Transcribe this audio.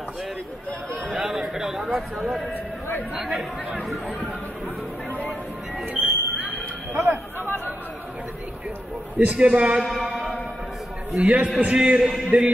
इसके बाद यश तुशीर दिल्ली।